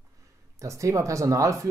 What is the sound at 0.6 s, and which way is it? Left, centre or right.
Speech, right.